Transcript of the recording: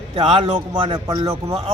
તે આ લોકમાં અને પરલોકમાં.